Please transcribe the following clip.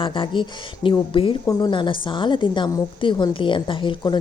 ಹಾಗಾಗಿ ನೀವು ಬೇಡ್ಕೊಂಡು ನನ್ನ ಸಾಲದಿಂದ ಮುಕ್ತಿ ಹೊಂದಲಿ ಅಂತ ಹೇಳ್ಕೊಂಡು.